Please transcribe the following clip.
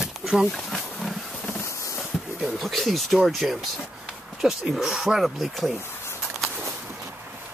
Trunk. Again, look at these door jambs. Just incredibly clean.